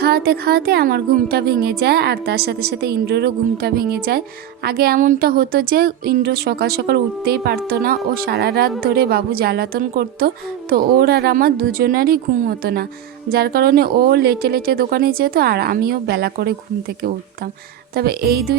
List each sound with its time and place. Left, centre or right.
0.0 s a woman's voice: right